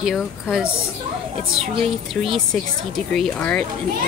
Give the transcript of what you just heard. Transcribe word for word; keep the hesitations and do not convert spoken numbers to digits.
Because it's really three sixty degree art and